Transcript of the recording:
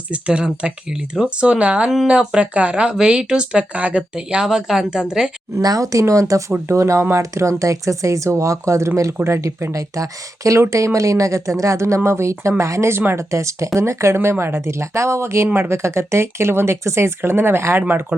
Sister ಅಂತ ಕೇಳಿದ್ರು. So ನನ್ನ ಪ್ರಕಾರ ವೆಯ್ಟು ಸ್ಟ್ರಕ್ ಆಗುತ್ತೆ ಯಾವಾಗ ಅಂತಂದ್ರೆ, ನಾವು ತಿನ್ನುವಂಥ ಫುಡ್ಡು, ನಾವು ಮಾಡ್ತಿರುವಂಥ ಎಕ್ಸಸೈಸು, ವಾಕು ಅದ್ರ ಮೇಲೆ ಕೂಡ ಡಿಪೆಂಡ್ ಆಯ್ತಾ. ಕೆಲವು ಟೈಮಲ್ಲಿ ಏನಾಗುತ್ತೆ ಅಂದ್ರೆ, ಅದು ನಮ್ಮ ವೆಯ್ಟ್ನ ಮ್ಯಾನೇಜ್ ಮಾಡುತ್ತೆ ಅಷ್ಟೇ, ಅದನ್ನ ಕಡಿಮೆ ಮಾಡೋದಿಲ್ಲ. ನಾವು ಅವಾಗ ಏನ್ ಮಾಡ್ಬೇಕಾಗತ್ತೆ, ಕೆಲವೊಂದು ಎಕ್ಸಸೈಸ್ಗಳನ್ನ ನಾವು ಆ್ಯಡ್ ಮಾಡ್ಕೊಳ್ಬೇಕು.